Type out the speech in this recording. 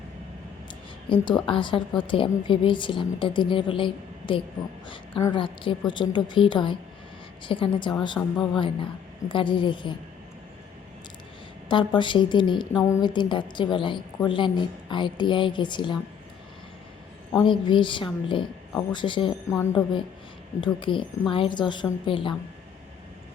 কিন্তু আসার পথে আমি ভেবেইছিলাম এটা দিনের বেলায় দেখব, কারণ রাত্রে প্রচণ্ড ভিড় হয়, সেখানে যাওয়া সম্ভব হয় না গাড়ি রেখে। তারপর সেই দিনই নবমীর দিন রাত্রিবেলায় কল্যাণীর আইটিআই গেছিলাম। অনেক ভিড় সামলে অবশেষে মণ্ডপে ঢুকে মায়ের দর্শন পেলাম।